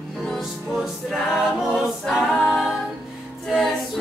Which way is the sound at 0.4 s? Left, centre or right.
Centre.